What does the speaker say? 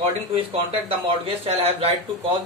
According to his contract, the mortgagee shall have right to cause.